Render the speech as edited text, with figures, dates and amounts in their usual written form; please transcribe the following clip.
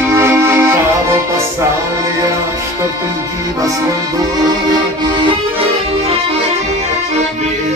Tavo pasaulyje aš tartum gyvas vanduo.